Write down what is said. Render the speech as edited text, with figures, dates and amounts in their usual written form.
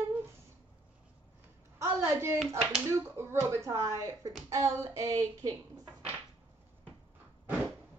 A Legends of Luc Robitaille for the LA Kings.